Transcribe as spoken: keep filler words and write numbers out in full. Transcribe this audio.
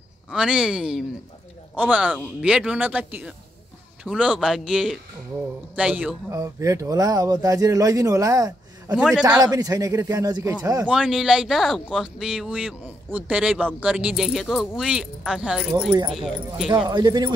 अनि अब भेट हुन त ठुलो भाग्य चाहियो। भेट होला, अब दाजुले लैदिनु होला। टाढा पनि छैन के अरे, त्यहाँ नजिकै छ। बहिनीलाई त कति उही उत्तरै भर्खर कि देखेको उही आँखा अहिले पनि।